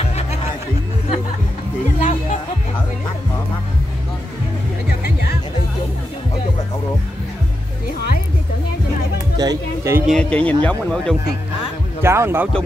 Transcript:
Chị ở Bắc, ở Bắc. Em đi chung, Bảo Trung là cậu ruột. Chị hỏi chị tưởng em chị hỏi. Chị nhìn giống anh Bảo Trung. Cháu anh Bảo Trung.